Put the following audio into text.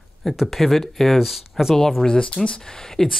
Like the pivot has a lot of resistance. It's